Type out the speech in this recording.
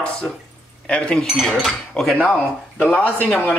Everything here. Okay, now the last thing I'm gonna